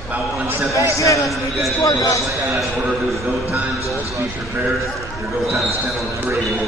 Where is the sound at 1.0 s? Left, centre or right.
Left.